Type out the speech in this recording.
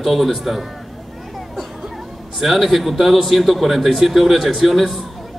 Todo el estado. Se han ejecutado 147 obras y acciones.